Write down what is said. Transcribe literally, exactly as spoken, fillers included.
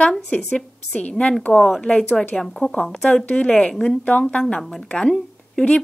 กำสี่สิบสี่นั่นก็ไล่จอยแถมโคของเจ้าตื้อแหล่เงินต้องตั้งนำเหมือนกันอยู่ที่